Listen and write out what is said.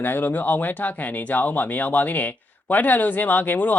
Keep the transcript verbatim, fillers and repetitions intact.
နိုင်သလိုမျိုးအောင်ပွဲထခံနေကြအောင်မှမြင်အောင်ပါသေးတယ်။ပွဲထက်လူစင်းမှာဂိမ်းမှုတို့